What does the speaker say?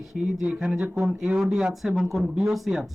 দেখি যে এখানে যে কোণ এওডি আছে এবং কোণ বিওসি আছে।